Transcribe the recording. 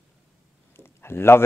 Love.